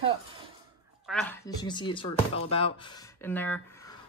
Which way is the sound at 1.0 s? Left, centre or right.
Centre.